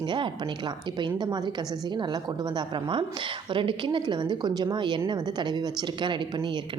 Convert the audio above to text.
Add பண்ணிக்கலாம். இப்போ இந்த மாதிரி கன்சிஸ்டன்சிக்கு நல்லா கொண்டு வந்த அப்புறமா ஒரு 2 கிண்ணத்தில் வந்து கொஞ்சமாக எண்ணெய் வந்து தடவி வச்சுருக்கேன், ரெடி பண்ணி ஏற்கனவே.